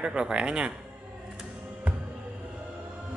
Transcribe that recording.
Rất là khỏe nha.